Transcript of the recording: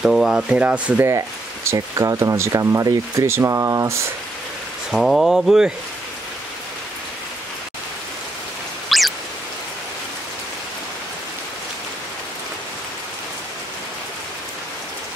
とはテラスでチェックアウトの時間までゆっくりします。寒い。